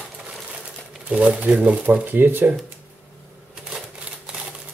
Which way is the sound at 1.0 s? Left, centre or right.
Right.